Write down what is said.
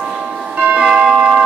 (no speech)